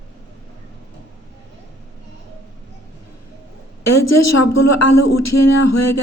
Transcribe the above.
এই যে সবগুলো আলু উঠিয়ে নেওয়া হয়ে গেল।